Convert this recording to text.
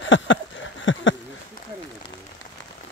이거 싫다는 거지.